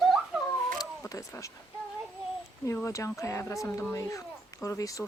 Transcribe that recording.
Bo to jest ważne. Miłego dzionka, ja wracam do moich urwisów.